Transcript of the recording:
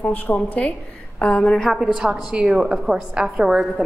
Franche-Comté, and I'm happy to talk to you, of course, afterward with